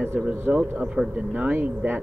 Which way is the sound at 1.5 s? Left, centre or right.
Right.